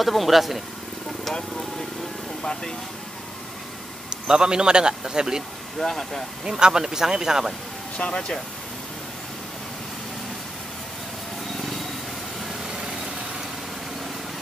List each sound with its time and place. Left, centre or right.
0.0 s speech: centre
4.1 s a man's voice: right
5.8 s speech: centre
6.4 s a man's voice: right
8.0 s speech: left